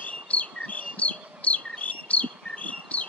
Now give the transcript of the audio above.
(no speech)